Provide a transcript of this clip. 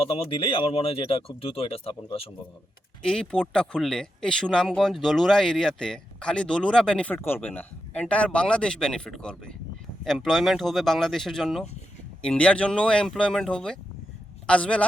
মতামত দিলেই আমার মনে হয় যে এটা খুব দ্রুত এটা স্থাপন করা সম্ভব হবে। এই পোর্টটা খুললে এই সুনামগঞ্জ দলুরা এরিয়াতে খালি দলুরা বেনিফিট করবে না, এন্টায়ার বাংলাদেশ বেনিফিট করবে। এমপ্লয়মেন্ট হবে বাংলাদেশের জন্য, ইন্ডিয়ার জন্যও এমপ্লয়মেন্ট হবে, অ্যাজ ওয়েল।